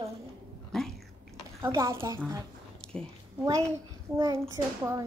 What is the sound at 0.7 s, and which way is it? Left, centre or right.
Chewing, centre.